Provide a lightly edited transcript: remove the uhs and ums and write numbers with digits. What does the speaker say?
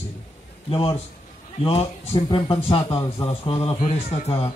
Llavors, jo sempre hem pensat, els de l'Escola de la Floresta, que